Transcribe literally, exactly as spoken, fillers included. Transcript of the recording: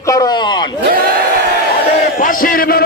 করণ। ওদের ফাঁসির।